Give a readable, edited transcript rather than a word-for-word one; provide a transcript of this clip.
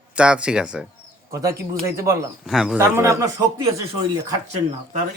তা ঠিক আছে। কথা কি বুঝাইতে পারলাম? হ্যাঁ, বুঝাইতে পারলাম। তার মানে আপনার শক্তি আছে শরীরে, খাচ্ছেন না তার।